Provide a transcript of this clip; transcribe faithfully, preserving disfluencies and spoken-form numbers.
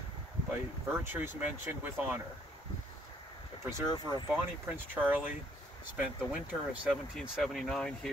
by virtues mentioned with honor. The preserver of Bonnie Prince Charlie spent the winter of seventeen seventy-nine here.